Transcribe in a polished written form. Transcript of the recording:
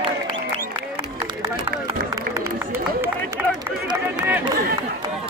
Le premier qui l'encule, il a gagné.